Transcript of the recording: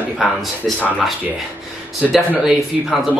Pounds this time last year. So definitely a few pounds a